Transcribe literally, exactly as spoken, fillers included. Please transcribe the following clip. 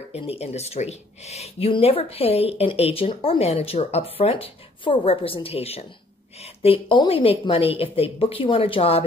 In the industry. You never pay an agent or manager up front for representation. They only make money if they book you on a job.